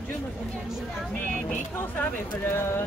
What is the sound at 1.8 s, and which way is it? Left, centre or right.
Speech, left.